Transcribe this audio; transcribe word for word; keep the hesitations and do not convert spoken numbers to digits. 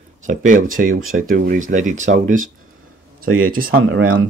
So B L T also do all these leaded solders. So yeah, just hunt around.